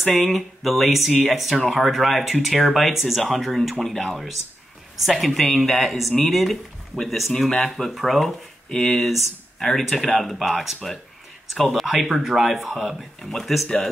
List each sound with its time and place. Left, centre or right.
0.3 s speech: centre
8.6 s speech: centre
8.9 s speech: centre
12.7 s speech: centre